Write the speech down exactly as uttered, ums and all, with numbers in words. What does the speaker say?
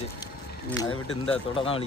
அதை விட்டு இந்த தொடை தான்.